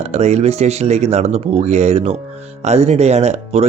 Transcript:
Railway സ്റ്റേഷനിലേക്ക് നടന്നു പോവുകയായിരുന്നു. അതിനിടെയാണ്.